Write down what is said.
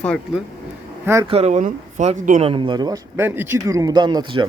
Farklı. Her karavanın farklı donanımları var. Ben iki durumu da anlatacağım.